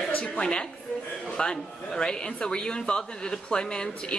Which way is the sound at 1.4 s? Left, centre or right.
Centre.